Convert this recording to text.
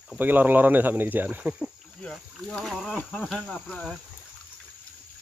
Apa iki loro-lorone sakmene iki jan? Iya. Iya, loro-loro nabrak.